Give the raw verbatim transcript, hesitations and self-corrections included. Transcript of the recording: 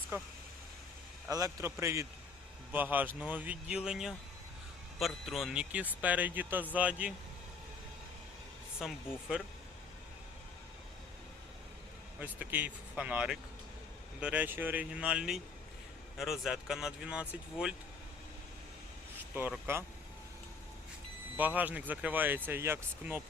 Електропривід багажного відділення, парктроніки спереді та ззаді, сабвуфер. Ось такий фонарик, до речі, оригінальний. Розетка на дванадцять вольт, шторка. Багажник закривається як з кнопки.